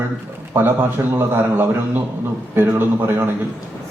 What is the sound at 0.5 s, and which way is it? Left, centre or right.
Speech, right.